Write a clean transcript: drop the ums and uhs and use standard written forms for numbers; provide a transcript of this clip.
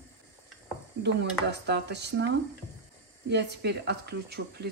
Думаю, достаточно. Я теперь отключу плиту.